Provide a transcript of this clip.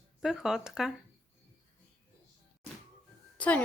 Pychotka. Co?